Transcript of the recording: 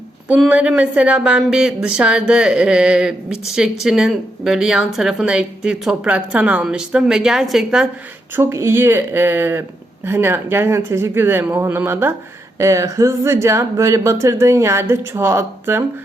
Bunları mesela ben bir dışarıda bir çiçekçinin böyle yan tarafına ektiği topraktan almıştım ve gerçekten çok iyi, hani gerçekten teşekkür ederim o hanıma da. Hızlıca böyle batırdığın yerde çoğalttım.